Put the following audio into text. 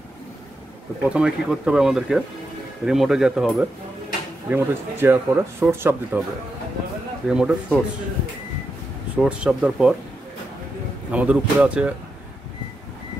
তো প্রথমে কি করতে হবে, আমাদেরকে রিমোটে যেতে হবে। রিমোটে যাওয়ার পরে সোর্স চাপ দিতে হবে। রিমোটের সোর্স চাপ দেওয়ার পর আমাদের উপরে আছে।